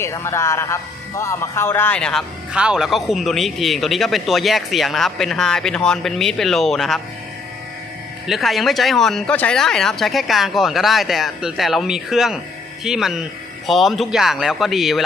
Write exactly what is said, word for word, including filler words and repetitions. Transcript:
ธรรมดานะครับ ก็เอามาเข้าได้นะครับ เข้าแล้วก็คุมตัวนี้อีกทีตัวนี้ก็เป็นตัวแยกเสียงนะครับ เป็น high เป็น horn เป็น mid เป็น low นะครับ หรือใครยังไม่ใช้ horn ก็ใช้ได้นะครับ ใช้แค่กลางก่อนก็ได้ แต่แต่เรามีเครื่องที่มันพร้อมทุกอย่างแล้วก็ดีเวลา